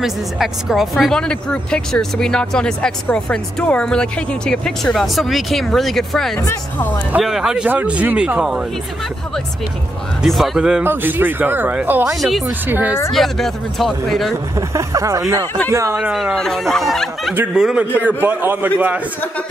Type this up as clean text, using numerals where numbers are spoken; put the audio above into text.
Is his ex-girlfriend. We wanted a group picture, so we knocked on his ex-girlfriend's door and we're like, hey, can you take a picture of us? So we became really good friends. I met Colin. Yeah, how'd you meet Colin? He's in my public speaking class. Do you fuck with him? Oh, he's pretty dope, right? Oh, I know who she is. Yeah, the bathroom and talk later. Oh, no. No, no, no, no, no, no. Dude, moon him and put your butt on the glass.